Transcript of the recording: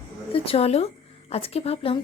তো চলো আজকে ভাবলাম।